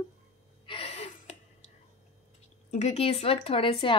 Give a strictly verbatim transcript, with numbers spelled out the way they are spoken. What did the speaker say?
क्योंकि इस वक्त थोड़े से।